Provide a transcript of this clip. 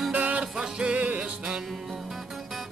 Der Faschisten.